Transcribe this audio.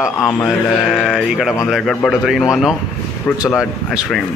ಆಮೇಲೆ ಈ ಕಡೆ ಬಂದರೆ ಗಡ್ಬಡ್ 3 in 1 fruit salad ice cream.